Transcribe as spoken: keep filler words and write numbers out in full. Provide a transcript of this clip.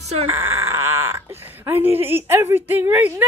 Sir. I need to eat everything right now.